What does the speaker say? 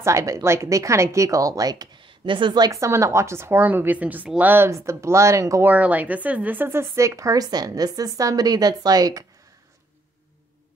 Side, but like they kind of giggle. Like this is like someone that watches horror movies and just loves the blood and gore. Like this is a sick person. This is somebody that's like